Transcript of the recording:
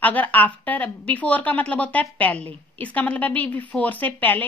अगर after, before का मतलब होता है पहले, इसका मतलब है भी बिफोर से पहले।